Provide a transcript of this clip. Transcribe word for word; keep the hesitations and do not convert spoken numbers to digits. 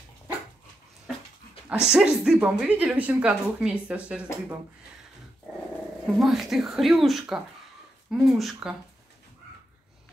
А шерсть дыбом. Вы видели у щенка двух месяцев шерсть дыбом? Ах ты хрюшка, мушка.